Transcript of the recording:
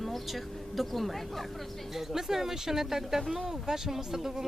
Установчих документах. Ми знаємо, що не так давно в вашому садовому